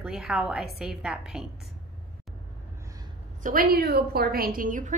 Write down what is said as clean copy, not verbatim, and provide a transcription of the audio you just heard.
How I save that paint. So when you do a pour painting, you pretty